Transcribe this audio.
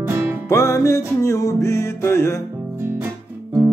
Память не убитая.